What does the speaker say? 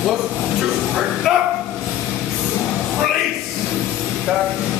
1, 2, 3, up! Release! Back.